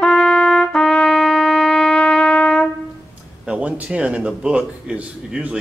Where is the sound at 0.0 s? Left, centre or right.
Centre.